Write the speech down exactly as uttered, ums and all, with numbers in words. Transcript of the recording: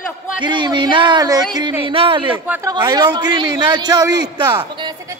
Criminales, criminales. Ahí va un criminal chavista.